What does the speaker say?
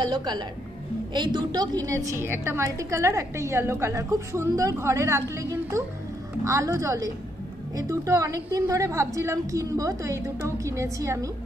Yellow colour, এই দুটো কিনেছি, একটা মাল্টি কালার একটা ইয়েলো কালার। খুব সুন্দর, ঘরে রাখলে কিন্তু আলো জ্বলে। এই দুটো অনেক দিন ধরে ভাবছিলাম কিনবো, তো এই দুটোও কিনেছি আমি।